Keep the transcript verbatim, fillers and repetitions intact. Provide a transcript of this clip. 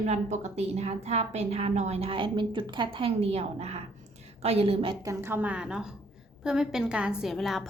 วันปกตินะคะ ถ้าเป็นฮานอยนะคะแอดมินจุดแค่แท่งเดียวนะคะ ก็อย่าลืมแอดกันเข้ามาเนาะเพื่อไม่เป็นการเสียเวลา